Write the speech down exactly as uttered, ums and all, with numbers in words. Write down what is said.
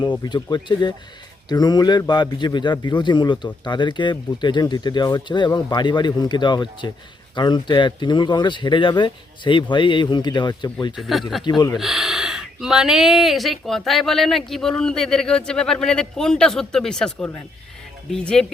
অভিযোগ করছে যে তৃণমূলের বা বিজেপি যারা বিরোধী মূলত তাদেরকে বুথ এজেন্ট দিতে দেওয়া হচ্ছে না এবং বাড়ি বাড়ি হুমকি দেওয়া হচ্ছে, কারণ তে- তৃণমূল কংগ্রেস হেরে যাবে সেই ভয়েই এই হুমকি দেওয়া হচ্ছে বলছে বিরোধীরা। কি বলবেন? মানে সেই কথাই বলে না, কি বলুন তো, এদেরকে হচ্ছে ব্যাপার, মানে এদের কোনটা সত্য বিশ্বাস করবেন? বিজেপি।